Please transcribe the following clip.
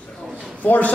4.